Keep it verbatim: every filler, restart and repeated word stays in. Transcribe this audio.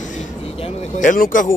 Y, y ya no dejó de Él nunca jugó.